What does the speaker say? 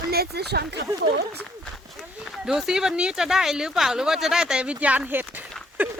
Und jetzt ist schon kaputt. ดูซิวันนี้จะได้หรือเปล่าหรือว่าจะได้แต่วิญญาณเห็ด